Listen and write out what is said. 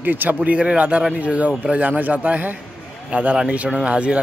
की इच्छा पूरी करे राधा रानी, जो जो ऊपर जाना चाहता है राधा रानी के चरणों में हाजिर।